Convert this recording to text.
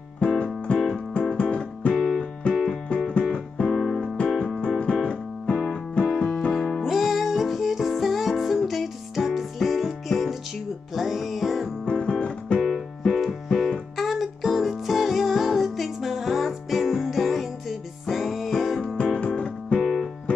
Well, if you decide someday to stop this little game that you were playing, I'm gonna tell you all the things my heart's been dying to be saying.